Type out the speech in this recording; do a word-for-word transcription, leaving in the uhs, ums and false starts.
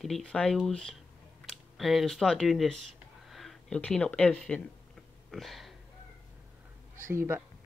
Delete files, and it'll start doing this. It'll clean up everything. See you back.